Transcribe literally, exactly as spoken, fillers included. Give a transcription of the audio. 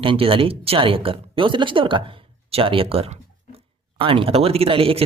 गुंठ्यांचे झाले चार एकर. व्यवस्थित लक्ष द्या बरं का, चार एकर. आणि आता वरती किती राहिले? एकशे.